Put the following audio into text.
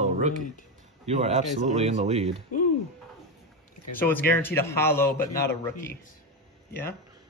Rookie. You are absolutely in the lead. Ooh. So it's guaranteed a holo, but not a rookie. Yeah?